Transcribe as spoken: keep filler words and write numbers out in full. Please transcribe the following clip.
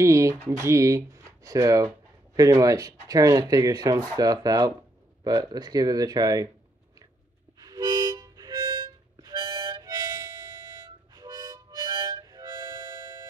G, so pretty much trying to figure some stuff out, but let's give it a try.